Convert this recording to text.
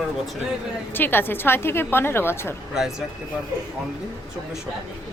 বছরের ভিতরে। ঠিক আছে, 6 থেকে 15 বছর। প্রাইস রাখতে পারবো অনলি 2400 টাকা।